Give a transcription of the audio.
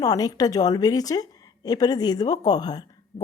অনেকটা জল বেরিয়েছে। এরপরে দিয়ে দেবো কভার।